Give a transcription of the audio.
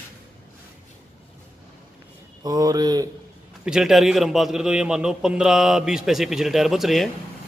और पिछले टायर की अगर हम बात करें तो ये मानो 15-20 पैसे पिछले टायर बच रहे हैं।